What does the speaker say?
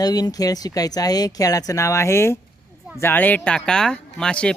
नवीन खेळ शिकायचा आहे. खेळाचं नाव आहे जाळे टाका मासे.